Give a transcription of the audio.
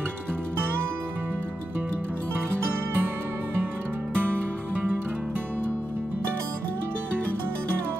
(no speech)